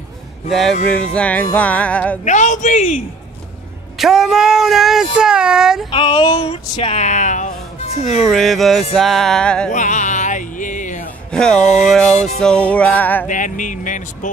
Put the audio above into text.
That Riverside vibe. No B! Come on inside. Oh, child. To the riverside. Why, yeah. Oh, so right. That mean mannish boy.